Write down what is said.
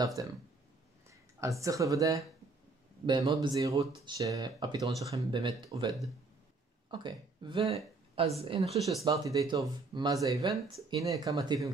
אז צריך לוודא מאוד בזהירות שהפתרון שלכם באמת עובד. אוקיי, ואז אני חושב שהסברתי די טוב מה זה event. הנה כמה טיפים.